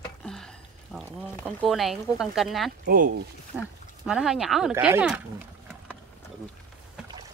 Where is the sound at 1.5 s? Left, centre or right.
Centre.